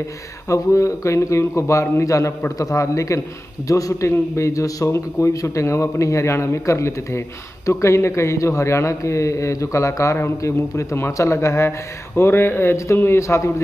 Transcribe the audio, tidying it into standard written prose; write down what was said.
अब कहीं ना कहीं उनको बाहर नहीं जाना पड़ता था, लेकिन जो शूटिंग भाई, जो सॉन्ग की कोई भी शूटिंग है वो अपनी ही हरियाणा में कर लेते थे। तो कहीं ना कहीं जो हरियाणा के जो कलाकार हैं उनके मुंह पर तमाचा लगा है। और जितने ये साथी।